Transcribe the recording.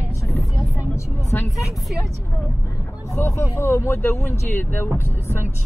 سیاه سنگ چوب. سنگ سیاه چوب. خو، خو، خو، مو ده اونجی، ده سنگ.